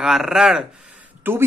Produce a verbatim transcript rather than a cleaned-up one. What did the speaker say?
Agarrar tu